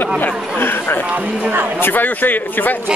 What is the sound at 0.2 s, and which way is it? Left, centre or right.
A man's voice, left.